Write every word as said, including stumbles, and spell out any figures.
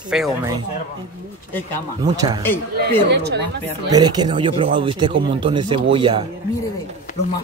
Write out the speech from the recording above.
Feo, me. Es cama. Mucha. Ey, pero lo más perro. Pero es que no, yo he probado, viste, con un montón de cebolla. Mire, ve, lo más.